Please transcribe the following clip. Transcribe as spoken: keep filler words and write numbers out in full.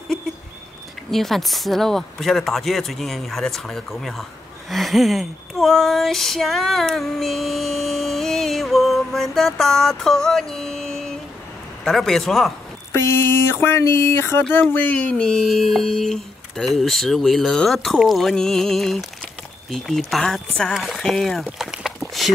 你有饭吃了哦？不晓得大姐最近还在唱那个歌没哈？我想你，我们的大托尼，带点白醋哈。悲欢离合的为你，都是为了托你。一把扎海洋。